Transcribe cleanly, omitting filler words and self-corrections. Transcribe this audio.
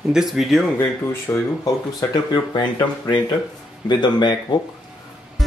In this video, I'm going to show you how to set up your Pantum printer with a MacBook.